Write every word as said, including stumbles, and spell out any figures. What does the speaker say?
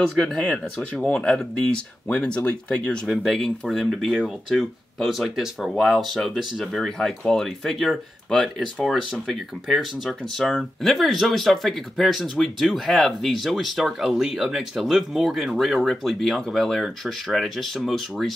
Feels good in hand. That's what you want out of these women's elite figures. We've been begging for them to be able to pose like this for a while, so this is a very high quality figure. But as far as some figure comparisons are concerned, and then for your Zoey Stark figure comparisons, we do have the Zoey Stark Elite up next to Liv Morgan, Rhea Ripley, Bianca Belair, and Trish Stratus, just some most recent